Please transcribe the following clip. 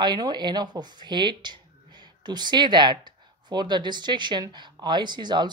I know enough of hate to say that for the destruction ice is also.